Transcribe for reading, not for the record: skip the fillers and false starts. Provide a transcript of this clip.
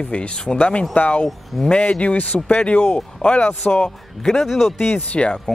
Níveis fundamental, médio e superior. Olha só, grande notícia!